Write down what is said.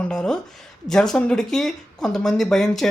ఉన్నారు. జరసంధుడికి కొంతమంది భయం.